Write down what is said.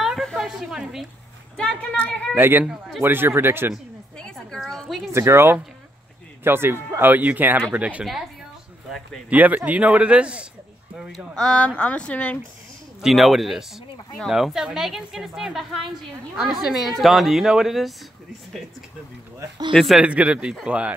However close you want to be. Dad, come out here, hurry. Megan, what is your prediction? I think it's a girl. We can It's a girl? Kelsey, oh, you can't have a prediction. Black baby. Do you know what it is? Where are we going? I'm assuming. Do you know what it is? No. No? So Megan's going to stand behind you. I'm assuming it's a girl. Don, do you know what it is? Did he say it's going to be black? It said it's going to be black.